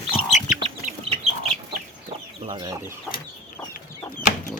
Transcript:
লাগাই দিই।